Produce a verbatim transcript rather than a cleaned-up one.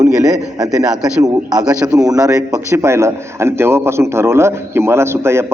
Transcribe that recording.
गेले आणि त्यांनी आकाशातून आकाशातून उडणारा एक पक्षी पाहिलं आणि तेव्हापासून ठरवलं की मला सुद्धा या.